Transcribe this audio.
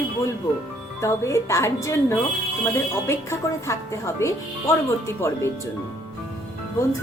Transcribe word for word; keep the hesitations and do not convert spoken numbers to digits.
বলবো, তবে তার জন্য তোমাদের অপেক্ষা করে থাকতে হবে পরবর্তী পর্বের জন্য। বন্ধু।